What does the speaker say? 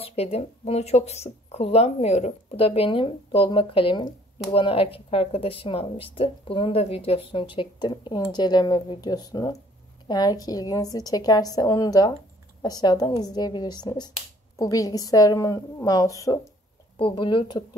Mousepad'im. Bunu çok sık kullanmıyorum. Bu da benim dolma kalemim. Bu bana erkek arkadaşım almıştı. Bunun da videosunu çektim. İnceleme videosunu. Eğer ki ilginizi çekerse onu da aşağıdan izleyebilirsiniz. Bu bilgisayarımın mouse'u. Bu Bluetooth.